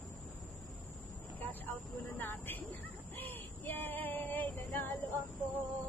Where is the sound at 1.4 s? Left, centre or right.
Left.